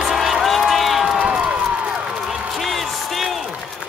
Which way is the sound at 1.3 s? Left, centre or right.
Right.